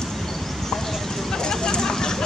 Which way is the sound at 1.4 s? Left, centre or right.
Left.